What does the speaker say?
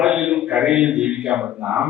കടലിലും കരയിലും ജീവിക്കാൻ പറ്റുന്ന.